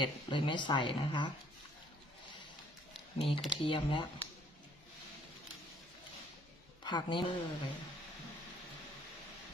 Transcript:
เลยไม่ใส่นะคะ มีกระเทียมแล้ว ผักนี่เลย